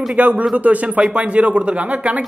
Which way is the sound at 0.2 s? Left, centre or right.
Right.